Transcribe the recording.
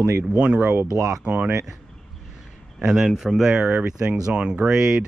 We'll need one row of block on it. And then from there, everything's on grade.